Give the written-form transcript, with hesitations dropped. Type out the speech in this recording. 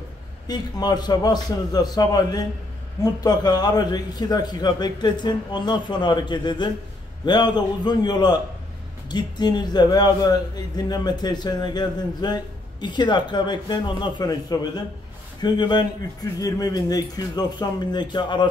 İlk marşa bastığınızda sabahleyin mutlaka aracı 2 dakika bekletin, ondan sonra hareket edin. Veya da uzun yola gittiğinizde veya da dinlenme tesisine geldiğinizde 2 dakika bekleyin, ondan sonra istop edin. Çünkü ben 320 binde, 290 bindeki araç